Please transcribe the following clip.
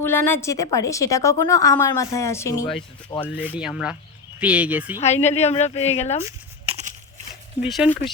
ফুল আনা যেতে পারে সেটা কখনো আমার মাথায় আসেনি। অলরেডি আমরা পেয়ে গেছি। ফাইনালি আমরা পেয়ে গেলাম, ভীষণ খুশি।